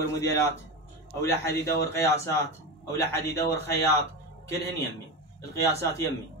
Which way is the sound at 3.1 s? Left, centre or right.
Centre.